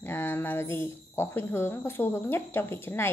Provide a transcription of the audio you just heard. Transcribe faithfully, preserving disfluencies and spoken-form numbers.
À, mà gì có khuynh hướng, có xu hướng nhất trong thị trấn này.